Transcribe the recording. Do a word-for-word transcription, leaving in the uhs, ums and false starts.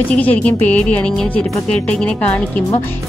കൊച്ചിക്ക് ശരിക്കും പേടിയാണ് ഇങ്ങനെ ചെരുപ്പൊക്കെ ഇട്ട് ഇങ്ങനെ കാണിക്കുമ്പോൾ.